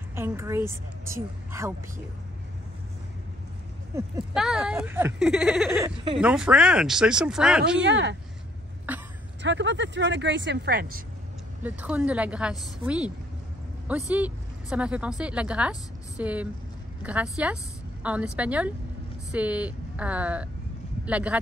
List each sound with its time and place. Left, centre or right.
0.1 s a woman's voice: centre
3.9 s speech: centre
7.8 s speech: right
8.9 s throat clearing: centre
9.4 s speech: right
11.6 s a woman's voice: centre